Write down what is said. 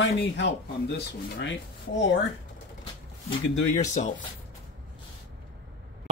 Might need help on this one, right? Or you can do it yourself.